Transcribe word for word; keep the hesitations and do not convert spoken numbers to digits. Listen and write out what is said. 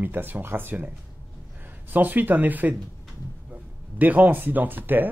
Limitation rationnelle. S'ensuit un effet d'errance identitaire.